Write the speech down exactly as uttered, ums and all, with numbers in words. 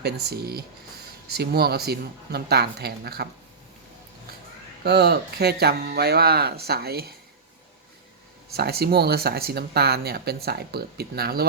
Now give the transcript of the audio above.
เป็นสี สีม่วงกับสีน้ำตาลแทนนะครับ ก็แค่จำไว้ว่าสาย สายสีม่วงหรือสายสีน้ำตาลเนี่ยเป็นสายเปิดปิดน้ำหรือ